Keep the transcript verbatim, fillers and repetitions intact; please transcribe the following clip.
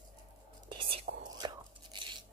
Di sicuro.